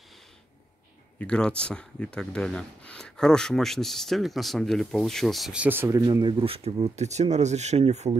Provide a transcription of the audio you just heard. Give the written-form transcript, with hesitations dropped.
играться и так далее. Хороший, мощный системник на самом деле получился. Все современные игрушки будут идти на разрешение Full.